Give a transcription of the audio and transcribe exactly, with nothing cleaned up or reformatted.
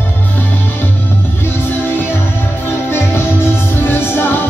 You say everything is resolved.